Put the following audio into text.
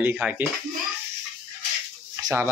खा के।